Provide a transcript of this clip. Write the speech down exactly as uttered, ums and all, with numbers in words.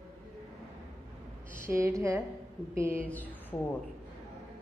Shade है beige four.